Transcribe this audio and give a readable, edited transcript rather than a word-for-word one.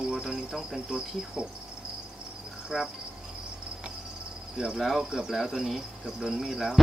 ตัวนี้ต้องเป็นตัวที่6นะครับ เกือบแล้วเกือบแล้วตัวนี้เกือบโดนมีดแล้ว